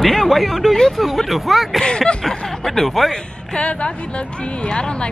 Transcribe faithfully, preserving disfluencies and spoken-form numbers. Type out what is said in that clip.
Damn, why you don't do YouTube? What the fuck? What the fuck? Cause I be low key. I don't like.